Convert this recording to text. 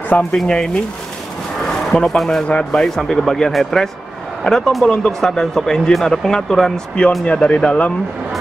Sampingnya ini menopang dengan sangat baik sampai ke bagian headrest. Ada tombol untuk start dan stop engine, ada pengaturan spionnya dari dalam.